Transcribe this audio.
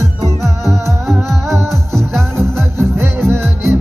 Толған жанымда жүрсең.